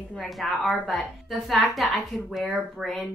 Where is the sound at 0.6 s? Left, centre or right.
Centre.